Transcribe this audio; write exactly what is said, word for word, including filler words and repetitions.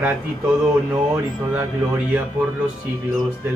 Para ti todo honor y toda gloria por los siglos de